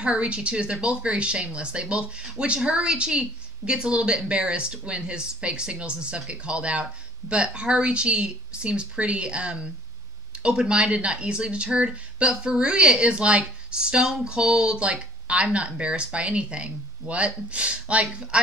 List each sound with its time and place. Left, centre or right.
0.0 s speech: centre